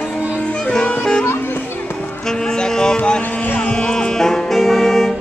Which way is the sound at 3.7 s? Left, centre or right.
Centre.